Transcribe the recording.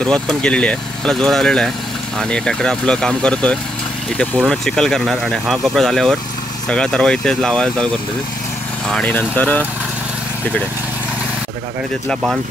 सुरुवात पण केलेली आहे. मला जोर आलेला आहे आणि ट्रॅक्टर आपलं काम करतोय. इथे पूर्ण चिखल करणार आणि हा कोपरा झाल्यावर सगळा तरवा इथेच लावायला चालू करतो आणि नंतर तिकडे. आता काकाने तिथला बांध.